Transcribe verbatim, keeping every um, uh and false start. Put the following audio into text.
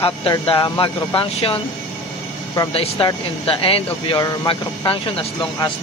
After the macro function, from the start and the end of your macro function, as long as